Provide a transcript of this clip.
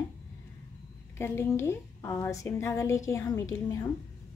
कर लेंगे और सेम धागा लेके यहाँ मिडिल में हम।